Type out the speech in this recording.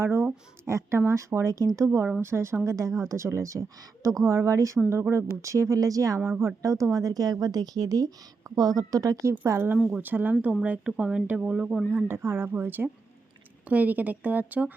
আরও একটা মাস পরে কিন্তু বড়মশাইয়ের সঙ্গে দেখা হতে চলেছে। তো ঘর বাড়ি সুন্দর করে গুছিয়ে ফেলেছি। আমার ঘরটাও তোমাদেরকে একবার দেখিয়ে দিই, কতটা কি পারলাম গোছালাম। তোমরা একটু কমেন্টে বলো কোনখানটা খারাপ হয়েছে। তো এদিকে দেখতে পাচ্ছ।